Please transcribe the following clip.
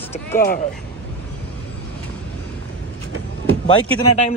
भाई कितना टाइम?